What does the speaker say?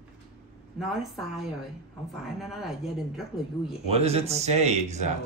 Nói sai rồi, không phải, nó nói là gia đình rất là vui vẻ. What does it say exactly?